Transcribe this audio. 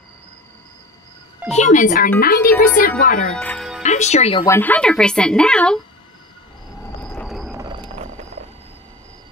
Humans are 90% water. I'm sure you're 100% now.